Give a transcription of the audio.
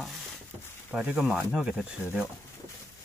把这个馒头给它吃掉。